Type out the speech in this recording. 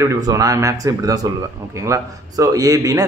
எப்படி சொல்லுவேன்? நான் மேக்ஸிமம் இப்படி தான் சொல்லுவேன், ஓகேங்களா? ஸோ ஏபின்னா.